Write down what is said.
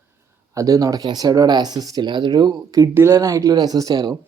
അത് നമ്മുടെ കെസേഡോയുടെ അസിസ്റ്റില്ല, അതൊരു കിഡിലനായിട്ടുള്ളൊരു അസിസ്റ്റ് ആയിരുന്നു.